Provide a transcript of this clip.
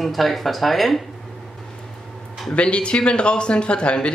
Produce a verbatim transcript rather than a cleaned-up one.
Den Teig verteilen. Wenn die Zwiebeln drauf sind, verteilen wir